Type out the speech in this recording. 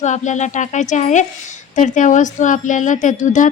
आपल्याला टाकायच्या आहेत. तर त्या वस्तू आपल्याला त्या दुधात.